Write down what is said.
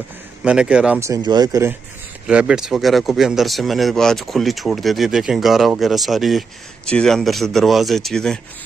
मैंने कहा आराम से एंजॉय करें। रैबिट्स वगैरह को भी अंदर से मैंने आज खुली छूट दे दी। देखें गारा वगैरह सारी चीज़ें अंदर से, दरवाजे चीज़ें।